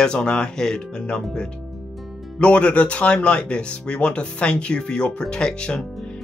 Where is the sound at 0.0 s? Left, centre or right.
Centre.